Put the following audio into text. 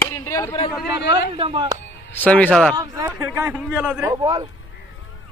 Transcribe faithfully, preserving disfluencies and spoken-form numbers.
सव्वीस हजार. काय? बोल.